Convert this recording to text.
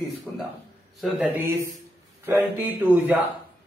తీసుకుందాం. So that is 22 జా.